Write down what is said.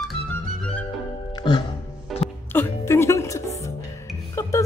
등에 얹었어. 갖다.